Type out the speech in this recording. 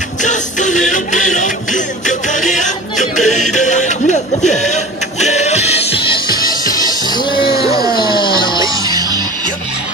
Just a little bit of 격하게 아껴, baby. 준비, 엎드려.